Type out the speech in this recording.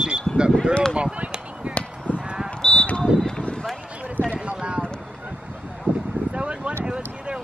That dirty mouth. Yeah, 'cause if it was funny, she would have said it out loud. So it was one. It was either.